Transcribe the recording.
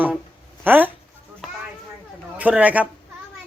ฮะ ชนอะไรครับ